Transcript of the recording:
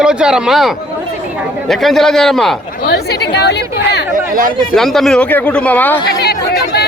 వచ్చారమ్మా? ఎక్కడి నుంచి వచ్చారమ్మా? ఇదంతా మీది ఒకే కుటుంబమా?